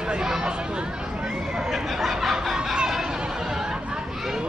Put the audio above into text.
Ay, tapos to.